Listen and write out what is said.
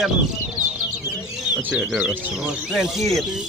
That's it there, Rasta. 28.